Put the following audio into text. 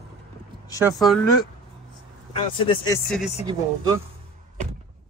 Şoförlü Mercedes S serisi gibi oldu.